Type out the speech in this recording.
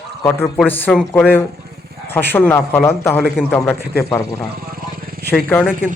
কঠোর পরিশ্রম করে ফসল না ফলান তাহলে কিন্তু আমরা খেতে পারবো না। সেই কারণে কিন্তু।